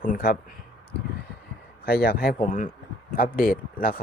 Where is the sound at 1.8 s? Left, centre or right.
Left.